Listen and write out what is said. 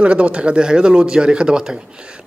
Laga daba taga dee hay-ada loo diyaariya ka daba taga.